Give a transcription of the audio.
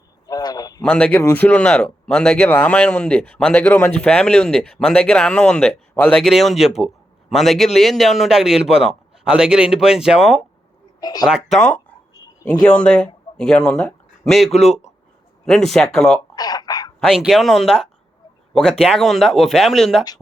మన దగ్గర ఋషులు ఉన్నారు, మన దగ్గర రామాయణం ఉంది, మన దగ్గర మంచి ఫ్యామిలీ ఉంది, మన దగ్గర అన్నం ఉంది. వాళ్ళ దగ్గర ఏముంది చెప్పు? మన దగ్గర లేనిది ఏమన్నా ఉంటే అక్కడికి వెళ్ళిపోదాం. వాళ్ళ దగ్గర ఎండిపోయిన శవం, రక్తం, ఇంకేముంది? ఇంకేమన్నా ఉందా? మేకులు, రెండు చెక్కలు, ఇంకేమన్నా ఉందా? ఒక త్యాగం ఉందా? ఓ ఫ్యామిలీ ఉందా?